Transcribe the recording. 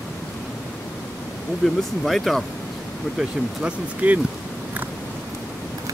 Oh, wir müssen weiter, Mütterchen. Lass uns gehen.